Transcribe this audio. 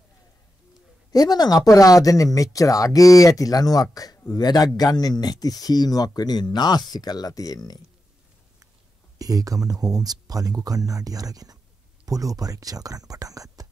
එහෙමනම් අපරාධනේ මෙච්චර අගේ ඇති ලණුවක් වැඩක් ගන්නෙ නැති සීනුවක් වෙනුවෙන් නාස්ති කරලා තියෙන්නේ. ඒ ගමන හෝම්ස් පளிඟු කණ්ණාඩි අරගෙන පොළොව පරීක්ෂා කරන්න පටන් ගත්තා.